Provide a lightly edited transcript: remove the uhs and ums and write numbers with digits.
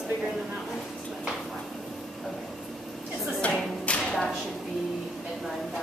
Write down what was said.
Bigger than that one, but Okay. It's the same. That should be at 9,000.